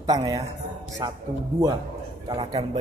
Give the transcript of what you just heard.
Petang ya, 1-2 kalahkan.